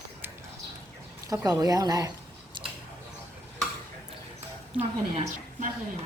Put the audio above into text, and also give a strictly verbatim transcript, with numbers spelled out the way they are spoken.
กับข้าวบ่อย่างไร มาแค่นี้นะมาแค่นี้นะ